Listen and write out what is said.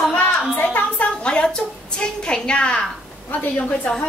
啊，唔使擔心，我有竹蜻蜓啊，我哋用佢就可以。